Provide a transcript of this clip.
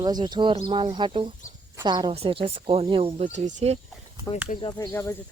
બાજુ ઢોર માલ હાટું સારો છે, રસકો ને એવું બધું છે. હવે ભેગા ભેગા બાજુ.